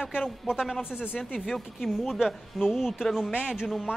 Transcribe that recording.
Eu quero botar minha 960 e ver o que que muda no Ultra, no médio, no